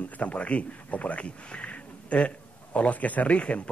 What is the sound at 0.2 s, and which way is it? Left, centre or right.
A man's voice, left.